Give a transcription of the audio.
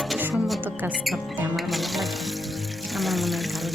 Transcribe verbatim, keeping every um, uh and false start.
সম্মত কাজ করতে আমার ভালো লাগে। আমার মনে হয় কারোর।